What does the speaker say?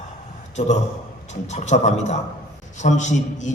저도 참 착잡합니다. 32.